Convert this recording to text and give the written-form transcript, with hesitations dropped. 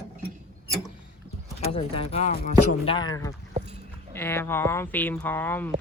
ใครสนใจก็มาชมได้นะครับ แอร์พร้อม ฟิล์มพร้อม